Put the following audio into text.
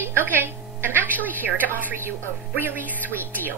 Okay, I'm actually here to offer you a really sweet deal.